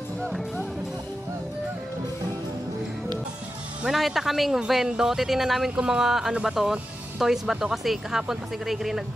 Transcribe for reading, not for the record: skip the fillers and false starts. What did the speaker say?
May nakita kaming vendo. Titingnan namin kung mga ano ba to, toys ba to. Kasi kahapon pa si Gray Gray.